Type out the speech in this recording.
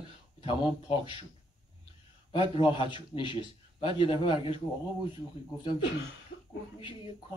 تمام پاک شد. بعد راحت شد، نشست. بعد یه دفعه برگشت گفت آقا وثوقی. گفتم چی؟ گفت می‌شه یه.